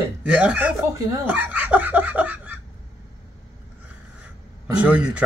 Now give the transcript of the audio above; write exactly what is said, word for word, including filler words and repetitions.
Yeah. Oh, fucking hell. I'm sure you tried.